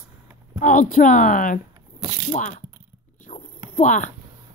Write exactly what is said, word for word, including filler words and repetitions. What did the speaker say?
Ultron! Wah! Wah!